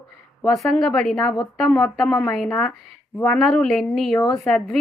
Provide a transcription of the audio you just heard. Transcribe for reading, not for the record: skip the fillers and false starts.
వసంగబడిన ఉత్తమోత్తమమైన వనరులెన్నియో.